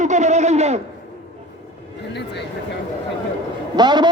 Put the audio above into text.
বেড়া খাইবে। বারবার।